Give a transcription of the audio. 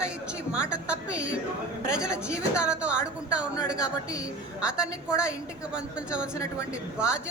ఇచ్చి మాట తప్పి ప్రజల జీవితాలతో ఆడుకుంటా ఉన్నాడు. కాబట్టి అతన్ని కూడా ఇంటికి పంపించవలసినటువంటి బాధ్యత.